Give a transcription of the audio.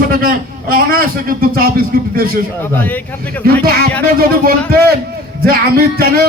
টাকা অনায়াসে কিন্তু চা বিস্কুট দিয়ে শেষ হয়ে যায়। কিন্তু আপনি যদি বলতেন যে আমি চ্যানেল।